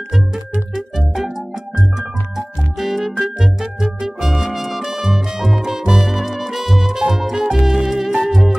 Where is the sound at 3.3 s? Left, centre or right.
Centre.